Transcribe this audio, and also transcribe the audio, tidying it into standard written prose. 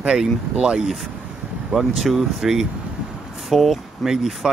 Live. 1, 2, 3, 4, maybe 5.